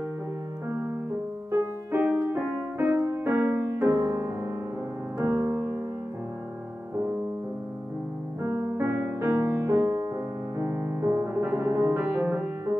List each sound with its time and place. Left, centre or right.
1.5 s music: right
8.4 s music: right
10.6 s music: right
12.1 s music: right